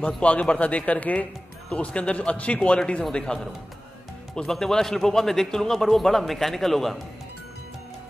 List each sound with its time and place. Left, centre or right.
0.0 s a man's voice: left
4.4 s a man's voice: centre